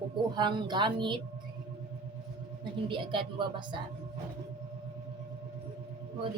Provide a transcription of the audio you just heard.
Kukuhang gamit na hindi agad mababasa. O,